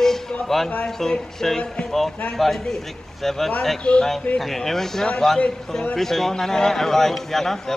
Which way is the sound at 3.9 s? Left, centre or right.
Left.